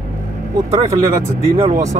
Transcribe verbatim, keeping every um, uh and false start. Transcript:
والطريق اللي غتدينا لوسط.